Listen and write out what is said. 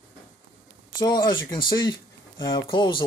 So as you can see, I've closed the